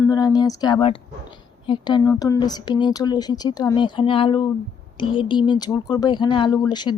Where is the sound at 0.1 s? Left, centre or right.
Centre.